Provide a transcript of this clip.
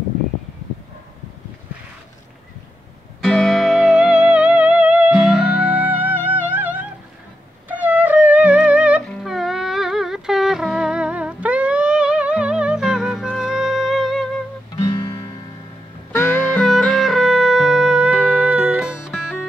(no speech)